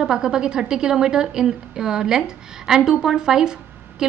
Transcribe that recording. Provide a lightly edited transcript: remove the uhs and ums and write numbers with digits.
ପାଖାପାଖି 30 kilometer in length and 2.5।